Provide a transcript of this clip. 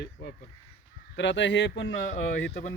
वापर. तर आता हे पण इथं पण.